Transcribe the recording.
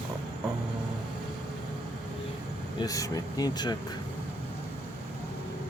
O. Jest śmietniczek.